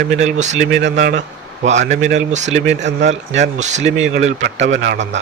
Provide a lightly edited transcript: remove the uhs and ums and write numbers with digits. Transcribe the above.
മിനൽ മുസ്ലിമീൻ എന്നാണ്. വ അന മിനൽ മുസ്ലിമീൻ എന്നാൽ ഞാൻ മുസ്ലിമീങ്ങളിൽ പെട്ടവനാണെന്നാണ്.